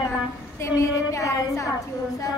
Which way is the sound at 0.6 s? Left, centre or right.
Left.